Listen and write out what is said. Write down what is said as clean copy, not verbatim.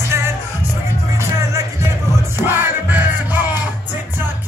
Stand, swinging through your town like your neighborhood Spider-Man. Tick tock.